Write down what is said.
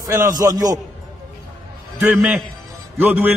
Fè lan zòn yo. Demen, yo dwe.